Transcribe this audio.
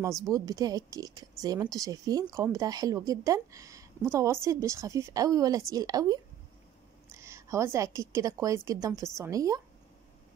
المظبوط بتاع الكيك. زي ما أنتم شايفين القوام بتاعها حلو جدا، متوسط، مش خفيف قوي ولا تقيل قوي. هوزع الكيك كده كويس جدا في الصينية.